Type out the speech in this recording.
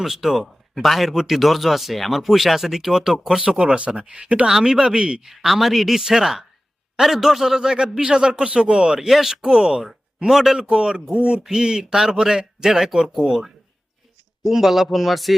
মানুষ তো বাহের প্রতি ধৈর্য আছে, আমার পয়সা আছে দেখি অত খরচ করবার না, কিন্তু আমি ভাবি আমার এডি সেরা। আরে 10,000 জায়গা 20,000 খরচ কর, এস কর, মডেল কর, ঘুর ফির, তারপরে যেটাই কর কর। কুম্বালা ফোন মারছি।